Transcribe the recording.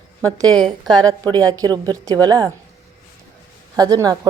ಮತ್ತು ಖಾರದ ಪುಡಿ ಹಾಕಿ ರುಬ್ಬಿರ್ತೀವಲ್ಲ, ಅದನ್ನು.